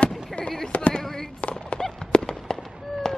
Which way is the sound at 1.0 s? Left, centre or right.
Centre.